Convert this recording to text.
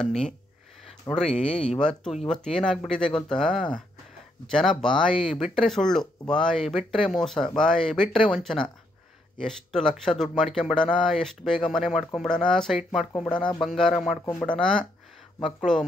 ಬನ್ನಿ ನೋಡ್ರಿ. ಇವತ್ತೇನಾಗ್ಬಿಟ್ಟಿದೆ ಗೊತ್ತಾ? ಜನ ಬಾಯಿ ಬಿಟ್ಟರೆ ಸುಳ್ಳು, ಬಾಯಿ ಬಿಟ್ಟರೆ ಮೋಸ, ಬಾಯಿ ಬಿಟ್ಟರೆ ವಂಚನ. ಎಷ್ಟು ಲಕ್ಷ ದುಡ್ಡು ಮಾಡ್ಕೊಂಬಿಡೋಣ, ಎಷ್ಟು ಬೇಗ ಮನೆ ಮಾಡ್ಕೊಂಬಿಡೋಣ, ಸೈಟ್ ಮಾಡ್ಕೊಂಬಿಡೋಣ, ಬಂಗಾರ ಮಾಡ್ಕೊಂಬಿಡೋಣ, ಮಕ್ಕಳು.